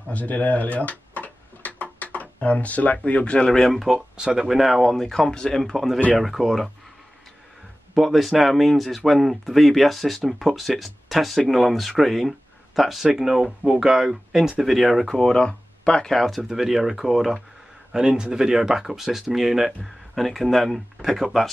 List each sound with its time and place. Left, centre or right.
0.1 s tick-tock: left
3.5 s speech: centre
4.2 s speech: centre
7.9 s speech: centre
15.1 s speech: centre
16.4 s speech: centre